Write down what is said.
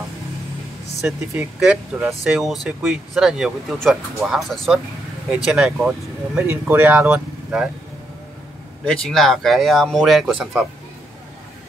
Certificate rồi là CUCQ, rất là nhiều cái tiêu chuẩn của hãng sản xuất. Thì trên này có Made in Korea luôn. Đấy. Đây chính là cái model của sản phẩm.